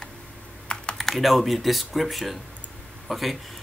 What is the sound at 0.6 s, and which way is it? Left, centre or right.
Typing, left.